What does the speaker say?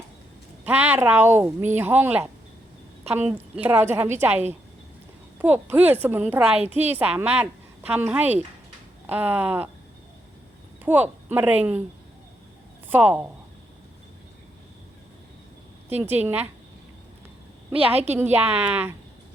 ถ้าเรามีห้องแลบ เราจะทำวิจัย พวกพืชสมุนไพรที่สามารถทำให้ พวกมะเร็ง ฝ่อ จริงๆนะ ไม่อยากให้กินยา